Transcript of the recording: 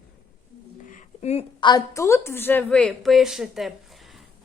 А тут вже ви пишете.